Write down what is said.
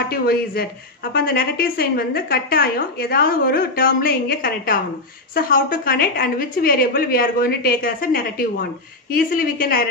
Y Z. அப்போ அந்த negative sign வந்து கட்டாயம் ஏதாவது ஒரு டேர்மில் இங்கே கனெக்ட் ஆகணும். So how to connect and which variable we are going to take as a negative one? Easily we can.